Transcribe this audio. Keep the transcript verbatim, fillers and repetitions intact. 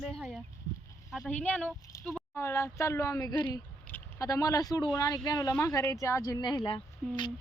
लय हाया. आता ही ज्ञानो तू मला चाललो आम्ही घरी. आता मला सोडवून आणि ज्ञानूला माघार यायची आजी न्यायला.